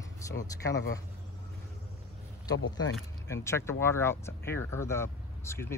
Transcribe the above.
So it's kind of a double thing. And check the water out here, or the, excuse me,